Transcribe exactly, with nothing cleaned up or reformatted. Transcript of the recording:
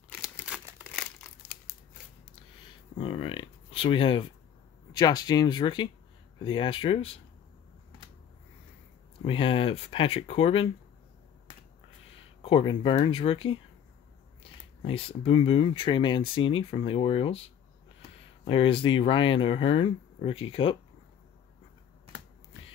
All right, so we have Josh James rookie for the Astros. We have Patrick Corbin, Corbin Burnes rookie. Nice boom boom Trey Mancini from the Orioles. There is the Ryan O'Hearn rookie cup.